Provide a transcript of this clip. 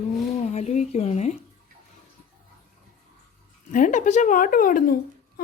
ഓ, ആലോചിക്കുവാണേ. വേണ്ട, അപ്പച്ച പാട്ട് പാടുന്നു.